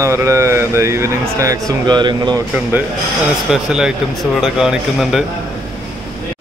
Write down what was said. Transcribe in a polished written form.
അവരുടെ എന്താ ഈവനിങ് സ്നാക്സും കാര്യങ്ങളും ഒക്കെ ഉണ്ട്. സ്പെഷ്യൽ ഐറ്റംസ് ഇവിടെ കാണിക്കുന്നുണ്ട്.